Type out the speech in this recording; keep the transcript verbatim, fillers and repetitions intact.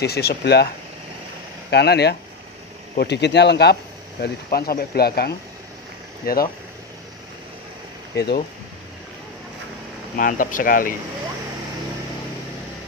Sisi sebelah kanan ya, body kitnya lengkap dari depan sampai belakang ya toh. Itu mantap sekali.